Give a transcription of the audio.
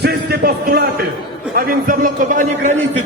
Wszystkie postulaty, a więc zablokowanie granicy.